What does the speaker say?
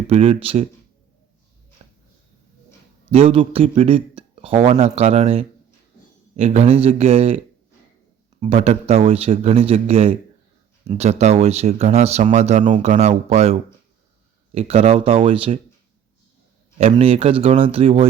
પીડિત છે. દેવદુઃખથી પીડિત હોવાના કારણે એ ઘણી જગ્યાએ ભટકતા હોય છે, ઘણી જગ્યાએ જતા હોય છે, ઘણા સમાધાનો, ઘણા ઉપાયો એ કરાવતા હોય છે. એમની એક જ ગણતરી હોય.